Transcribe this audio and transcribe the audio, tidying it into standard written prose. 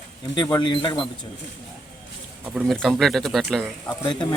Empty బళ్ళు ఇంట్లోకి పంపించారు. అప్పుడు మీరు కంప్లైంట్ అయితే పెట్టలేదు? అప్పుడైతే.